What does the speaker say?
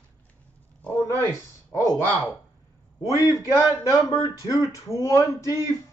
Oh, nice. Oh, wow. We've got number 225.